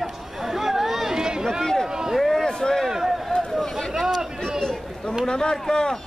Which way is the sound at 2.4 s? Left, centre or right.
Left.